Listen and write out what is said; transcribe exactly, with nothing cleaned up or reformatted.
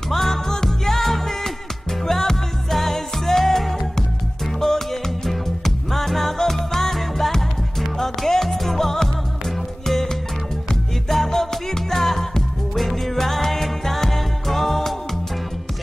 Marcus Garvey prophesied, said, oh yeah, man I go fighting back against the wall, yeah. It a go bitter when the right time comes.